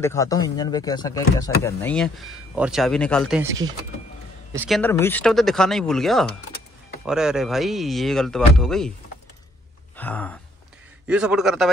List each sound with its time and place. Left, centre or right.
0.0 s speech: centre
9.9 s speech: centre